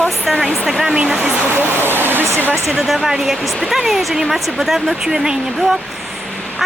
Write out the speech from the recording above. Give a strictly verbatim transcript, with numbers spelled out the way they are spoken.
Posta na Instagramie i na Facebooku, żebyście właśnie dodawali jakieś pytania, jeżeli macie, bo dawno Q and A nie było.